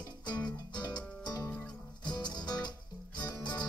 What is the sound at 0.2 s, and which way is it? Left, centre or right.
Music, left.